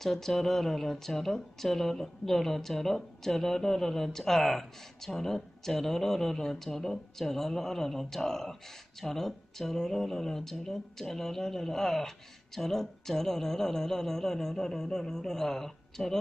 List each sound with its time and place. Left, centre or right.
0.0 s a woman's voice: centre